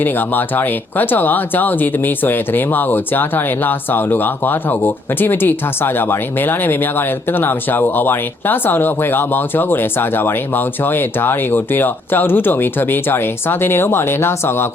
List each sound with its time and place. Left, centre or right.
0.0 s speech: left